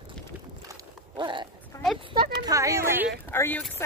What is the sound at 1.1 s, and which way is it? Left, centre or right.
A woman's voice, centre.